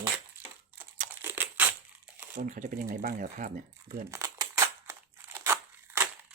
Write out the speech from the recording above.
ต้นเขาจะเป็นยังไงบ้างในสภาพเนี่ยเพื่อน